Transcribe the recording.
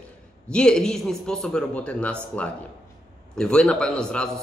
Є різні способи роботи на складі. Ви, напевно, зразу